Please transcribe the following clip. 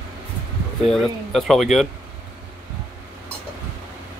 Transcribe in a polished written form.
Yeah, that's probably good.